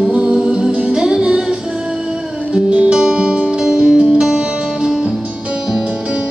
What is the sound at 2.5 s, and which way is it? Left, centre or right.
Music, right.